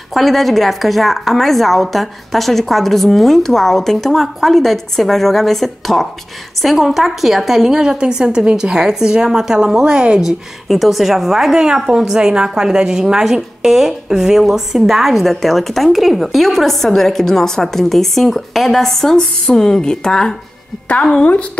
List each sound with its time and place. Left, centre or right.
0.1 s a woman's voice: centre
10.2 s a woman's voice: centre; by 21.3 s left